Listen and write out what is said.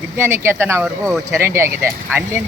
ವಿದ್ಯಾನಿಕೇತನವರೆಗೂ ಚರಂಡಿ ಆಗಿದೆ. ಅಲ್ಲಿಂದ.